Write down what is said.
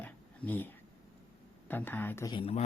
นี่ ด้านท้ายจะเห็นว่า